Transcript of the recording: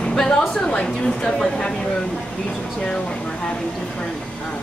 But also like doing stuff like having your own YouTube channel or having different.